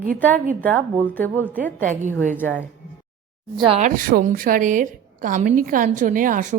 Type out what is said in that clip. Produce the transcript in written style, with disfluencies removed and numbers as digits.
গীতা গীতা বলতে বলতে ত্যাগী হয়ে যায়। যার সংসারের কামিনী কাঞ্চনে আসক্তি।